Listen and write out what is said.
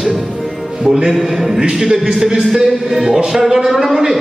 বললেন, বৃষ্টিতে ভিজতে ভিজতে বর্ষার গান এলো না মনে?